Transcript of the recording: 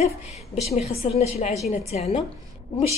باش ما يخسرناش العجينة تاعنا. ومش.